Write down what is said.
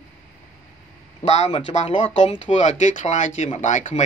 បើមិនច្បាស់លាស់កុំធ្វើឲ្យគេក្លាយជាម្ដាយក្មេក។